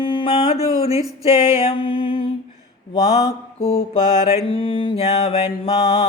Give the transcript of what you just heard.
അതു നിശ്ചയം. വാക്കു പറഞ്ഞവൻ.